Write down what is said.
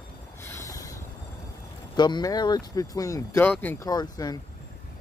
The marriage between Doug and Carson.